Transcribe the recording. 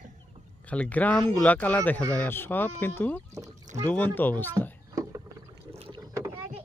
খালি গ্রামগুলা কালা দেখা যায়, আর সব কিন্তু ডুবন্ত অবস্থায়।